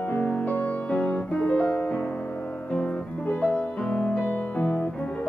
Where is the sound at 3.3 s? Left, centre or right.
Left.